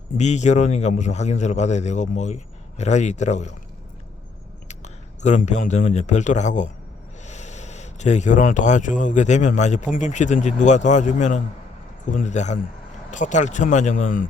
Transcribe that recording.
미결혼인가 무슨 확인서를 받아야 되고 뭐 여러 가지 있더라고요. 그런 비용 드는 건 이제 별도로 하고, 제 결혼을 도와주게 되면 만약에 붐빔 치든지 누가 도와주면은 그분들한테 한 토탈 1,000만 정도는.